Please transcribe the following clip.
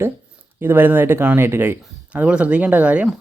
ഇത് വരുന്നതായിട്ട് കാണാനായിട്ട് കഴിയും. അതുപോലെ ശ്രദ്ധിക്കേണ്ട കാര്യം,